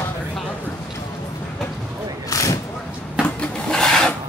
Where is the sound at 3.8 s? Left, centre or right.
Centre.